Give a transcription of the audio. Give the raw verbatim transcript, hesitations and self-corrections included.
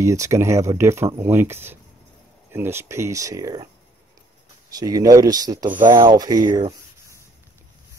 It's gonna have a different length in this piece here. So you notice that the valve here